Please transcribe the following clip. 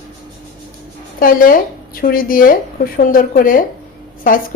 চাইলে ছুরি দিয়ে খুব সুন্দর করে সাইজ।